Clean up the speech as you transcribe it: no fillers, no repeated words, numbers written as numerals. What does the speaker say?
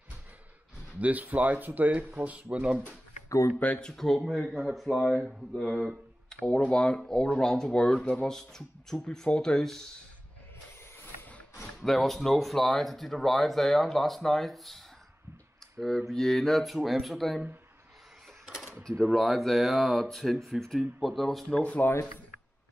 This flight today, because when I'm going back to Copenhagen, I have fly all around the world. That was 2 4 days. There was no flight. I did arrive there last night, Vienna to Amsterdam. I did arrive there at 10:15, but there was no flight.